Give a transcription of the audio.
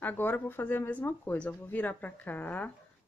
Agora, eu vou fazer a mesma coisa, eu vou virar pra cá.